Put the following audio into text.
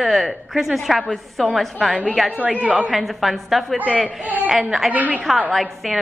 The Christmas trap was so much fun. We got to do all kinds of fun stuff with it, and I think we caught Santa